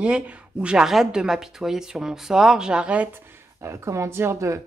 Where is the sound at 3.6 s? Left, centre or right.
Right.